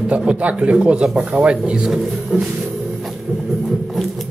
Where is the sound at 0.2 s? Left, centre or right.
Centre.